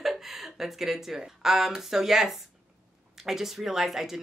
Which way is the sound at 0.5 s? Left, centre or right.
Centre.